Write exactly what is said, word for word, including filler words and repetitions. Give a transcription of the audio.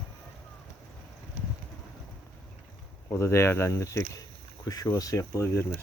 O da değerlendirecek. Kuş yuvası yapılabilir mi?